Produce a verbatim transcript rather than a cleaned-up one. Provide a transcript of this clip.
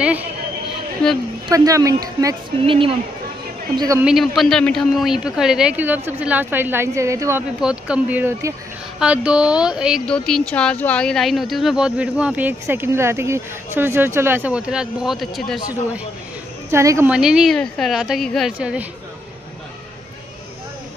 पंद्रह minute max minimum, कम से कम minimum पंद्रह मिनट हम वहीं पे खड़े रहे, क्योंकि अब सबसे लास्ट वाली लाइन से गए थे, वहाँ पे बहुत कम भीड़ होती है। और दो एक दो तीन चार जो आगे लाइन होती है उसमें बहुत भीड़, वहाँ पे एक सेकंड लगाते कि चलो चलो चलो ऐसा बोलते रहे। आज बहुत अच्छे दर्शन हुए, जाने का मन ही नहीं कर रहा था कि घर चले।